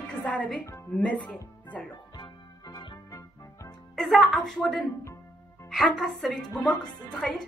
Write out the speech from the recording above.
ክዛረበ መፅየ ዘለኹ። እዛ ኣብ ሽወደን ሓንካስ ሰበይቲ ብመርኩስ እትኸይድ።